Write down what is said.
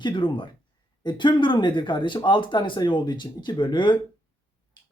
2 durum var. Tüm durum nedir kardeşim? 6 tane sayı olduğu için 2 bölü